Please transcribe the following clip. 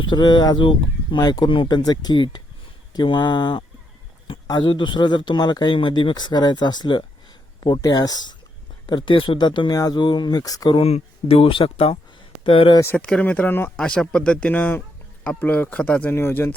दुसरं अजून मायक्रोन्यूटनचं किट किंवा अजून दुसरं जर तुम्हाला काही मध्ये मिक्स करायचं असलं पोटॅश, तर ते सुद्धा तुम्ही अजून मिक्स करून देऊ शकता. तर शेतकरी मित्रांनो, अशा पद्धतीनं आपलं खताचं नियोजन.